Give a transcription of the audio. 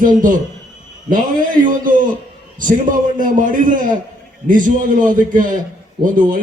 ಅಂತವ್ರು ನಾವೇ ಈ ಒಂದು ಸಿನಿಮಾವನ್ನ ಮಾಡಿದ್ರೆ ನಿಜವಾಗ್ಲೂ ಅದಕ್ಕೆ ಒಂದು ಒಳ್ಳೆ.